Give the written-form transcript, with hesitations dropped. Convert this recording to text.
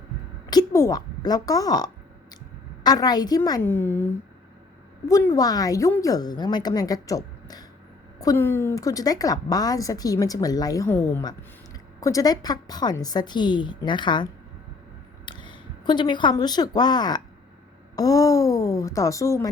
คิดบวกแล้วก็ อะไรที่มัน วุ่นวายยุ่งเหยิงมันกำลังจะจบ คุณจะได้กลับบ้านสักทีมันจะเหมือน like home อ่ะ คุณจะได้พักผ่อนสักทีนะคะ คุณจะมีความรู้สึกว่า โอ้ ต่อสู้มา